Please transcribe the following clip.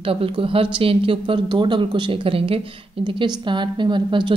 हर chain के ऊपर 2 double crochet करेंगे। ये देखिए स्टार्ट में हमारे पास जो